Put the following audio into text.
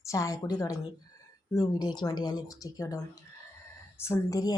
ചായക്കുടി തുടങ്ങി. ഇനി വീഡിയോയ്ക്ക് വേണ്ടി ഞാൻ ലിപ്സ്റ്റിക്ക് ഇടും. സുന്ദരി.